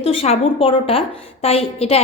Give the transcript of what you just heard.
যেহেতু সাবুর পরোটা, তাই এটা।